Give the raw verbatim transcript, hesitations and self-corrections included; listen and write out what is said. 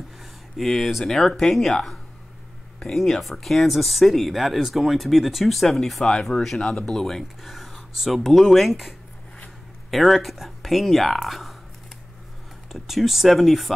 Is an Eric Pena. Pena for Kansas City. That is going to be the two seventy-five version on the blue ink. So blue ink, Eric Pena to two seventy-five.